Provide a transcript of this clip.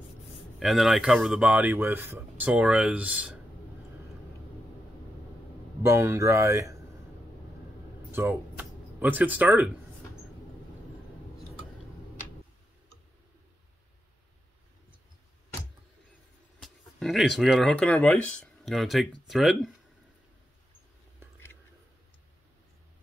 And then I cover the body with Solarez Bone Dry. So let's get started. Okay, so we got our hook on our vise. I'm going to take thread.